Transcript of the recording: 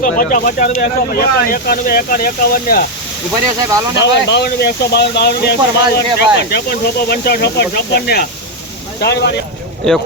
50 50 રૂપિયા, 151, 91, 51, 51 ને. ઉભા રહ્યો સાહેબ, હાલો ને ભાઈ. 52, 52 રૂપિયા, 152, 52 રૂપિયા, 152, 53, 53, 56, 55, 56, 56 ને ચાર વાર. એક.